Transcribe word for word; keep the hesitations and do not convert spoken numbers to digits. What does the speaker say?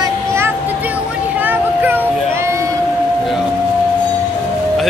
You have to do when you have a girlfriend. Yeah. Yeah.